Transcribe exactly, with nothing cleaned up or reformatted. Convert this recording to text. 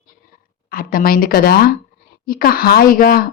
అర్థమైంది కదా? ఇక హాయిగా.